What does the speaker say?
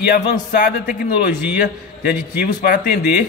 E avançada tecnologia de aditivos para atender.